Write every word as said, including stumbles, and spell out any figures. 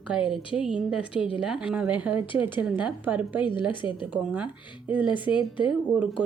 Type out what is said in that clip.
ஆயிருச்சு. இந்த ஸ்டேஜில் நம்ம வேக வச்சு வச்சுருந்த பருப்பை இதில் சேர்த்துக்கோங்க. இதில் சேர்த்து ஒரு கொ.